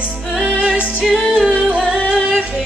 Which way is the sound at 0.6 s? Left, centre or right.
Right.